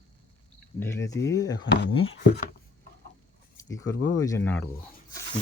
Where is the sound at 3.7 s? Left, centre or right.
Centre.